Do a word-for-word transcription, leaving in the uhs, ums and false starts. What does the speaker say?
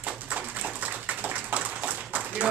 You know.